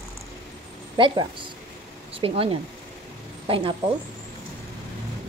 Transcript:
Breadcrumbs, spring onion, pineapple.